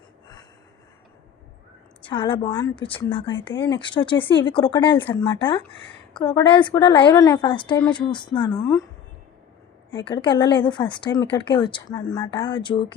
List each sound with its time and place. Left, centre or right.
2.0 s speech: centre
3.4 s a woman's voice: centre
3.8 s a woman's voice: centre
10.0 s a woman's voice: centre